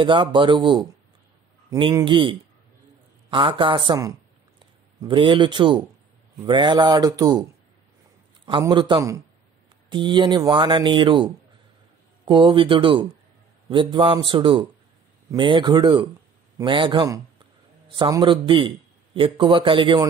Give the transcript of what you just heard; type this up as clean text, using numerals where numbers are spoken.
లేదా బరువు, నింగి, ఆకాశం, వ్రేలుచు, వ్రేలాడుతూ, అమృతం, తీయని వాననీరు, కోవిదుడు, విద్వాంసుడు, మేఘుడు, మేఘం, సమృద్ధి, ఎక్కువ కలిగి.